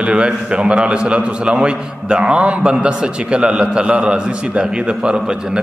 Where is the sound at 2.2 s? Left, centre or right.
Right.